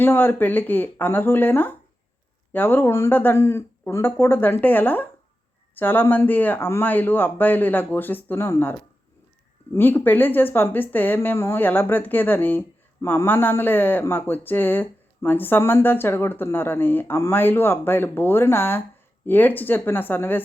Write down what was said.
మిగిలిన వారి పెళ్ళికి అనర్హులేనా? ఎవరు ఉండకూడదంటే ఎలా? చాలామంది అమ్మాయిలు అబ్బాయిలు ఇలా ఘోషిస్తూనే ఉన్నారు. మీకు పెళ్ళిళ్ళు చేసి పంపిస్తే మేము ఎలా బ్రతికేదని, మా అమ్మా నాన్నలే మాకు వచ్చే మంచి సంబంధాలు చెడగొడుతున్నారని అమ్మాయిలు అబ్బాయిలు బోరున ఏడ్చి చెప్పిన సన్నివేశం.